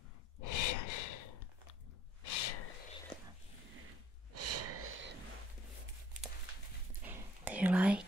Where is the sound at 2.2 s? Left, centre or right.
Left.